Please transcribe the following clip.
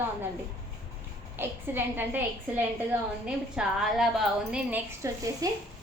ఉందండి. ఎక్సలెంట్ అంటే ఎక్సలెంట్గా ఉంది, చాలా బాగుంది. నెక్స్ట్ వచ్చేసి.